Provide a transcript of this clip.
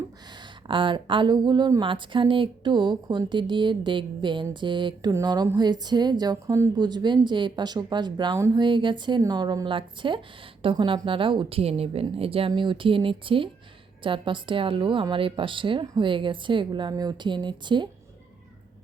আর আলুগুলোর মাঝখানে একটু খুন্তি দিয়ে দেখবেন যে একটু নরম হয়েছে। যখন বুঝবেন যে এপাশ ওপাশ ব্রাউন হয়ে গেছে, নরম লাগছে, তখন আপনারা উঠিয়ে নেবেন। এই যে আমি উঠিয়ে নিচ্ছি, 4-5টে আলু আমার এই পাশে হয়ে গেছে, এগুলো আমি উঠিয়ে নিচ্ছি।